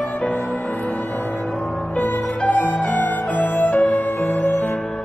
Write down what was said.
(no speech)